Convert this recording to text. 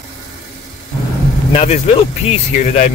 Now this little piece here that I